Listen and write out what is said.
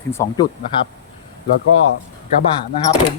ถึง 2 จุดนะครับ แล้วก็กระบะนะครับผม